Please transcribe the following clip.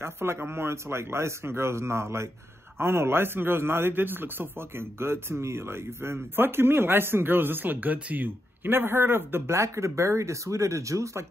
I feel like I'm more into like light-skinned girls now. Like, I don't know, light-skinned girls now, they just look so fucking good to me. Like, you feel me? Fuck you mean light-skinned girls just look good to you? You never heard of the blacker the berry, the sweeter the juice? Like,